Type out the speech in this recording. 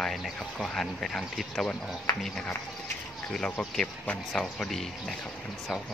นะครับ ก็หันไปทางทิศตะวันออกนี่นะครับ คือเราก็เก็บวันเสาร์พอดีนะครับ วันเสาร์